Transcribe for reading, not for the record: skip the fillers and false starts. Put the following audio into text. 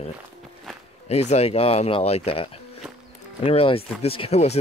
And he's like, oh, I'm not like that. I didn't realize that this guy wasn't.